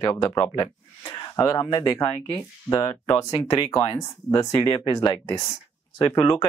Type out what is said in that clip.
Of the problem. अगर हमने देखा है कि the tossing three coins, the CDF is like this. So if you look